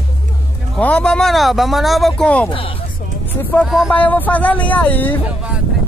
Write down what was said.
Combo, manobra, manobra ou combo? Se for combo aí eu vou fazer linha aí.